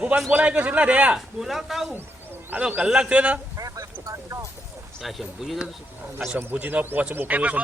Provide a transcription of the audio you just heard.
ભૂપાન બોલાય કે કેટલા રહ્યા? બોલાવતા હું. આ તો કલાક થયો ને. આ શંભુજી. આ શંભુજીનો પોચ બોકડ્યો.